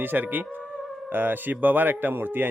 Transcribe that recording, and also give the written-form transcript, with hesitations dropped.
আর কি, শিব বাবার একটা মূর্তি।